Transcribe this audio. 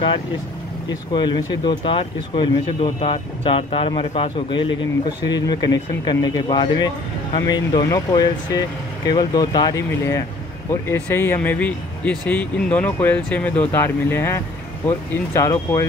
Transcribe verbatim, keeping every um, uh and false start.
इस इस कोयल में से दो तार, इस कोयल में से दो तार, चार तार हमारे पास हो गए। लेकिन इनको सीरीज में कनेक्शन करने के बाद में हमें इन दोनों कोयल से केवल दो तार ही मिले हैं। और ऐसे ही हमें भी ऐसे ही इन दोनों कोयल से हमें दो तार मिले हैं और इन चारों कोयल।